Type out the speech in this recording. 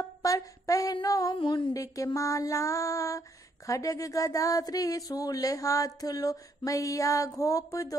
पर पहनो मुंड के माला। खड़ग गदा त्रिशूल हाथ लो मैया घोप दो।